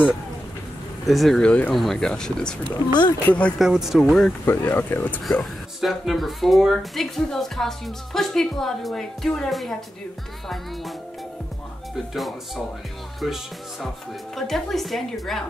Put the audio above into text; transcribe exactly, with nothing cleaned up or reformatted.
Is it really? Oh my gosh, it is for dogs. Look. But like that would still work, but yeah, okay, let's go. Step number four. Dig through those costumes, push people out of your way, do whatever you have to do to find the one that you want. But don't assault anyone. Push softly. But definitely stand your ground.